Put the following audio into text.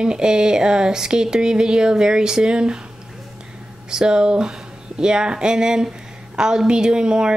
A Skate 3 video very soon. So yeah, and then I'll be doing more.